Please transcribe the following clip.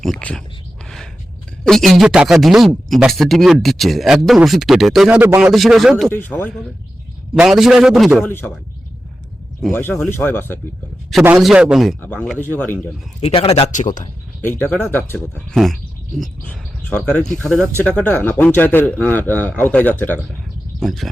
আচ্ছা, এই যে টাকা দিলেই বার্থ সার্টিফিকেট দিচ্ছে একদম রসিদ কেটে, তো এখানে তো বাংলাদেশিরা এসেও তো বাংলাদেশে সবাই পাবে। বাংলাদেশিরা এসেও তো নিতে পারে। পয়সা হলেই সবাই, পয়সা হলেই সবাই বার্থ সার্টিফিকেট পাবে। সে বাংলাদেশি বাংলাদেশি। আর বাংলাদেশি হোক আর ইন্ডিয়ান হোক। এই টাকাটা যাচ্ছে কোথায়? এই টাকাটা যাচ্ছে কোথায়? সরকারের কি খাতে যাচ্ছে টাকাটা, না পঞ্চায়েতের আওতায় যাচ্ছে টাকাটা? আচ্ছা।